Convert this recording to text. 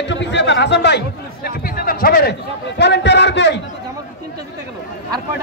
একটু পিছিয়ে দেন হাসান ভাই, একটু পিছিয়ে দেন সবাই। ভলেন্টিয়ার আর কই?